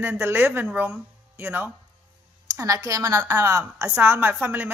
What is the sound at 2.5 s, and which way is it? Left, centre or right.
A woman's voice, right.